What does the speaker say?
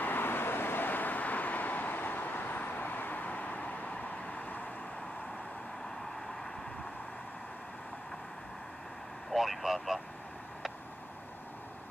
25 5.